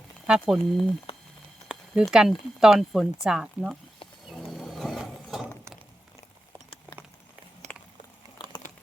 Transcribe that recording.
ถ้าฝน คือกันตอนฝนสาดเนาะ